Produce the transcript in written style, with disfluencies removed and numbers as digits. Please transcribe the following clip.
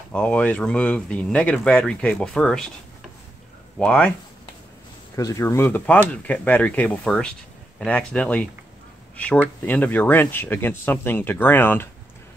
Always remove the negative battery cable first. Why? Because if you remove the positive battery cable first and accidentally short the end of your wrench against something to ground,